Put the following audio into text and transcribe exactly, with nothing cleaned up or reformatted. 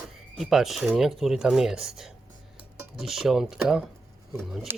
I patrzę, nie? Który tam jest. Dziesiątka. No.